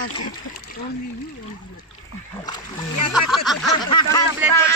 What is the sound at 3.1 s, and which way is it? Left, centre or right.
Speech, centre.